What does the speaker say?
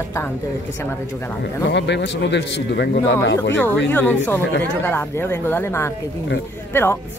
Tante perché siamo a Reggio Calabria, no? No, vabbè, ma sono del sud, vengo da Napoli. Io non sono di Reggio Calabria, io vengo dalle Marche, quindi, però.